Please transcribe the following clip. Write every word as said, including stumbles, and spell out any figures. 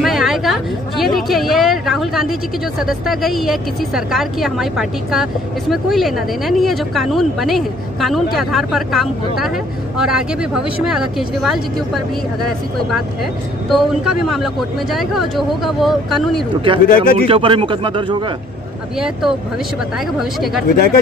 समय आएगा। ये देखिए, ये राहुल गांधी जी की जो सदस्यता गई, ये किसी सरकार की, हमारी पार्टी का इसमें कोई लेना देना नहीं है। जो कानून बने हैं, कानून के आधार पर काम होता है और आगे भी भविष्य में अगर केजरीवाल जी के ऊपर भी अगर ऐसी कोई बात है तो उनका भी मामला कोर्ट में जाएगा और जो होगा वो कानूनी रूप तो क्या उनके ऊपर भी मुकदमा दर्ज होगा? अब यह तो भविष्य बताएगा, भविष्य के।